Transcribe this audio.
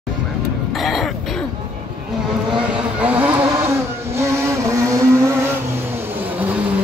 (no speech)